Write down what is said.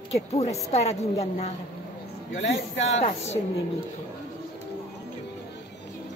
Che pure spera d'ingannare Violetta! Stesso il nemico.